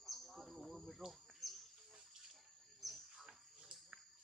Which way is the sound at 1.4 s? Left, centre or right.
Centre.